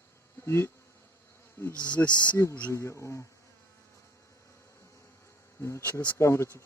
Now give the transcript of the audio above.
І засів вже є. О. Я через камеру тільки.